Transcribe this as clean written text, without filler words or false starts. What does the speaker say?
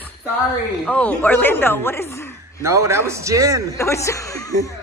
Sorry. Oh, Orlando, what is... No, that was Jen. That was.